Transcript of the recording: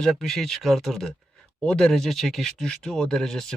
Bir şey çıkartırdı. O derece çekiş düştü, o derece.